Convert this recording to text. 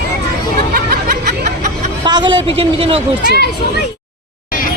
পাগলের পিছন পিছন ও ঘুরছে।